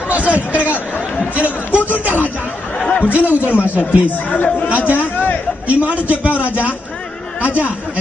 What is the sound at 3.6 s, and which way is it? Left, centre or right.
Speech, left.